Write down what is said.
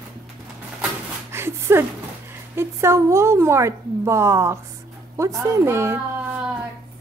It's a Walmart box. What's in it?